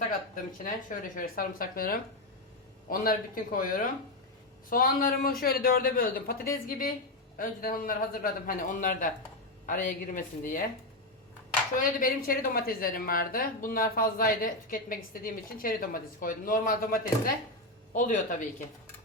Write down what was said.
Attım içine. Şöyle şöyle sarımsaklarım. Onları bütün koyuyorum. Soğanlarımı şöyle dörde böldüm. Patates gibi. Önceden onları hazırladım. Hani onlar da araya girmesin diye. Şöyle de benim çeri domateslerim vardı. Bunlar fazlaydı. Tüketmek istediğim için çeri domates koydum. Normal domatesle oluyor tabii ki.